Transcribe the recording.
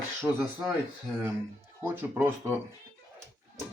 Що за сайт? Хочу просто.